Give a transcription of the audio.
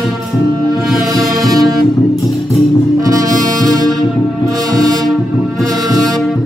(no speech)